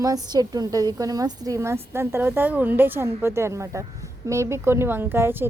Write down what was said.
Months చెట్టు ఉంటుంది, కొన్ని మంత్స్ 3 మంత్స్, దాని తర్వాత అవి ఉండే చనిపోతాయి అనమాట. మేబీ కొన్ని వంకాయ చెట్లు.